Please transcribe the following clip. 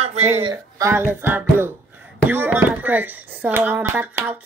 Red, violets are blue. You are my crush, so I'm about to talk.